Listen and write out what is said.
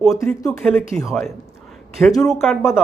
অতিরিক্ত খেলে কি হয়? খেজুর ও কাঠবাদাম।